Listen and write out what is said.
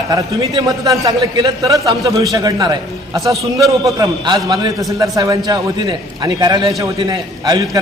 कारण तुम्ही ते मतदान चांगलं केलं तरच आमचं भविष्य घडणार आहे. असा सुंदर उपक्रम आज माननीय तहसीलदार साहेबांच्या वतीने आणि कार्यालयाच्या वतीने आयोजित.